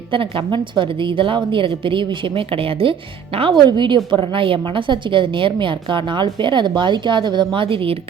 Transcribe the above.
எத்தனை கமெண்ட்ஸ் வருது, இதெல்லாம் வந்து எனக்கு பெரிய விஷயமே கிடையாது. நான் ஒரு வீடியோ போடுறேன்னா என் மனசாட்சிக்கு அது நேர்மையாக இருக்கா, 4 பேர் அது பாதிக்காத வித மாதிரி இருக்கா.